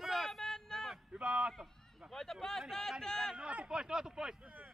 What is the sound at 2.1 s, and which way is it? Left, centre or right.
Speech, centre.